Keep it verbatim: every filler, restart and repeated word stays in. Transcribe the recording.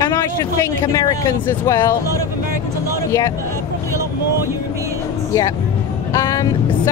And I should think Americans as well. A lot of Americans, a lot of, Yeah. uh, probably a lot more Europeans. Yeah. Um, so.